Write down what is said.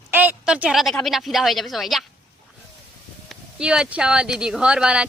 এই তোর চেহারা দেখাবি না, ফিদা হয়ে যাবে সবাই, যা। কি হচ্ছে আমার দিদি ঘর বানাচ্ছে।